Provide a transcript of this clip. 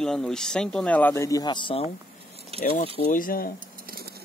Hoje 100 toneladas de ração é uma coisa.